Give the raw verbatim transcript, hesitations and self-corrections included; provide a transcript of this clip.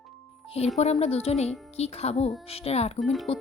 এরপর আমরা দুজনে কি খাবো সেটার আর্গুমেন্ট।